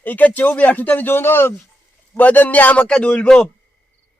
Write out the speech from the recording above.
એ કે ચેવું બેઠું તમે જોવો તો બદન ને આ મકા દોલબો.